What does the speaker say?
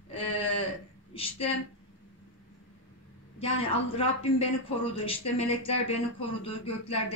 İşte yani Rabbim beni korudu, işte melekler beni korudu, göklerde.